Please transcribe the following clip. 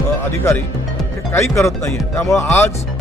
अधिकारी हे काही करत नाही आहे. त्यामुळं आज